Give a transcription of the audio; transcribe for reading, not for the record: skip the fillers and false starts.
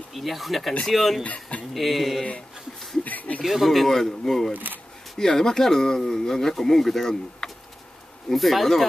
Y le hago una canción. Y quedó contento. Muy bueno, muy bueno. Y además, claro, no es común que te hagan un tema, ¿no?